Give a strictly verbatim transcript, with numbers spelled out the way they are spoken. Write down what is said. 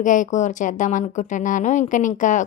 కూర చేద్దాం అనుకుంటున్నాను. ఇంకా ఇంకా.